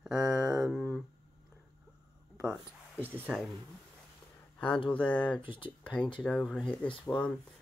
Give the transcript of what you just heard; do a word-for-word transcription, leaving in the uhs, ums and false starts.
Um, but it's the same handle there, just painted over and hit this one.